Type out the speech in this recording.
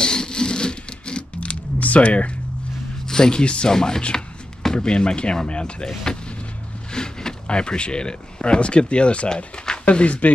Sawyer, thank you so much for being my cameraman today. I appreciate it. All right, let's get the other side. I have these big